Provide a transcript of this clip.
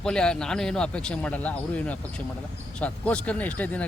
ನಾನು ಏನೂ ಅಪೇಕ್ಷೆ ಮಾಡಲ್ಲ, ಅವರು ಏನೂ ಅಪೇಕ್ಷೆ ಮಾಡಲ್ಲ. ಸೊ ಅದಕ್ಕೋಸ್ಕರನೇ ಎಷ್ಟೇ ದಿನ.